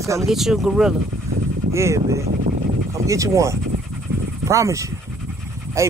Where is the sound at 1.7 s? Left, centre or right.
Right.